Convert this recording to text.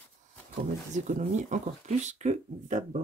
Pour mettre des économies encore plus que d'abord.